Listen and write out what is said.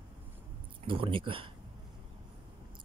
Дворника.